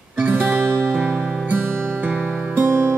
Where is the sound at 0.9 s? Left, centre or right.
Right.